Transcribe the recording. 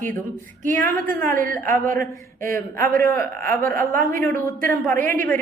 ഖിയാമത്ത് നാളിൽ അവർ അള്ളാഹുവിനോട് ഉത്തരം പറയേണ്ടി വരും.